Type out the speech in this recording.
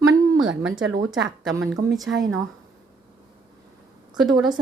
มันเหมือนมันจะรู้จักแต่มันก็ไม่ใช่เนาะ คือดูแล้ว